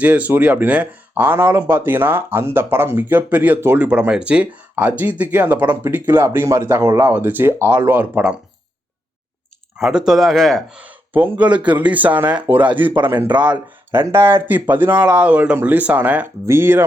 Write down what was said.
J Surya அப்படின்னு. ஆனாலும் பார்த்தீங்கன்னா அந்த படம் மிகப்பெரிய தோல்வி படமாயிடுச்சு. அஜித்துக்கே அந்த படம் பிடிக்கல அப்படிங்கிற மாதிரி தகவல்லாம் வந்துச்சு ஆழ்வார் படம். அடுத்ததாக பொங்கலுக்கு ரிலீஸ் ஆன ஒரு அஜித் படம் என்றால் 2014 வருடம் ரிலீஸ் ஆன வீர.